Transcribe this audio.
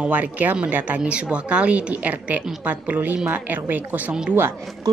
Warga mendatangi sebuah kali di RT 45 RW 02,